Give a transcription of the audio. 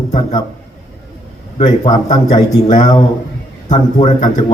ทุกท่านครับ ด้วยความตั้งใจจริงแล้ว ท่านผู้ราชการจังหวัด